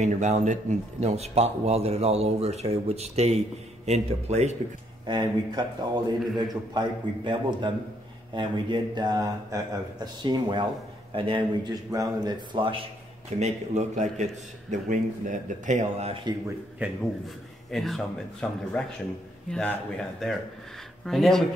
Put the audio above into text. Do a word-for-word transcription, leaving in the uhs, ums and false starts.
Around it and you know spot welded it all over so it would stay into place. And we cut all the individual pipe, we beveled them, and we did uh, a, a, a seam weld, and then we just grounded it flush to make it look like it's the wing, the, the tail actually would, can move in Yeah. some in some direction Yes. that we had there. Right. And then we